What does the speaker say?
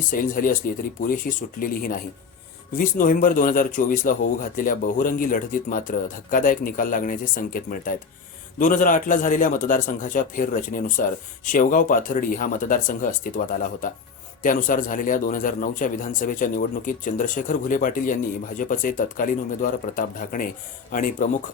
सैल झाली असली तरी पुरेशी सुटलेलीही नाही. 20 नोव्हेंबर 2024ला होऊ घातलेल्या बहुरंगी लढतीत मात्र धक्कादायक निकाल लागण्याचे संकेत मिळत आहेत. 2008ला झालेल्या मतदारसंघाच्या फेररचनेनुसार शेवगाव पाथर्डी हा मतदारसंघ अस्तित्वात आला होता. त्यानुसार झालेल्या 2009च्या विधानसभेच्या निवडणुकीत चंद्रशेखर घुले पाटील यांनी भाजपचे तत्कालीन उमेदवार प्रताप ढाकणे आणि प्रमुख.